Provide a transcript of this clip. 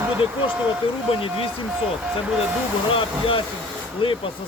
Буде коштувати рубані 2700. Це буде дуб, граб, ясінь, липа, сосна.